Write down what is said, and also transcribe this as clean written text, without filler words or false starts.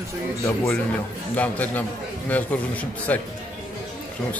Довольны. Да, кстати, нам, я скоро начну писать, что мы